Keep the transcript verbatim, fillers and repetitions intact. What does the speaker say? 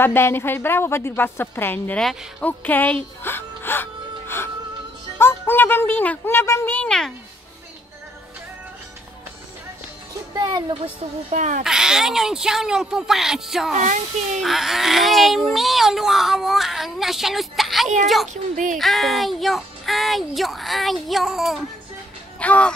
Va bene, fai il bravo, poi ti passo a prendere, eh? Ok. Oh, una bambina, una bambina! Che bello questo pupazzo! Ah, non sono un pupazzo! Anche ah, è il mio l'uovo! Ah, lascialo stare! E anche un becco! Aio, aio, aio! Oh.